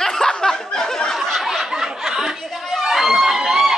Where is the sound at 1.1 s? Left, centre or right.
Centre.